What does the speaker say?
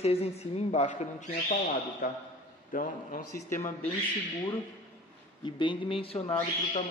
Em cima e embaixo, que eu não tinha falado, tá? Então é um sistema bem seguro e bem dimensionado para o tamanho.